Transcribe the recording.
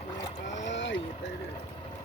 ไปไปเรื่อย